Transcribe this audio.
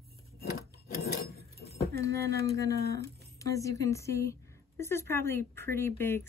And then I'm gonna, as you can see, this is probably pretty big